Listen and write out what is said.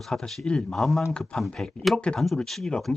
4-1, 마음만 급한 100 이렇게 단수를 치기가 굉장히